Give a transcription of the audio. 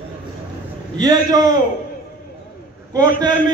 ये जो कोटे में।